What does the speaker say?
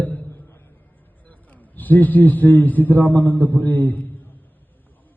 Shri Shri Shri Siddaramanandapuri.